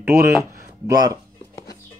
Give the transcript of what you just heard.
Doar.